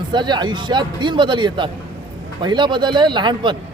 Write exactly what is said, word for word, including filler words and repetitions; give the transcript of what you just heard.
माणसाच्या आयुष्यात तीन बदल येतात. पहिला बदल आहे लहानपण.